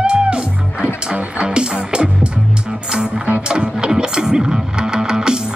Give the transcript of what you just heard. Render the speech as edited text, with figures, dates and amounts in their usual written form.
(no speech)